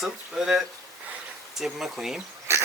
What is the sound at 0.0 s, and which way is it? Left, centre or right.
Speech, centre.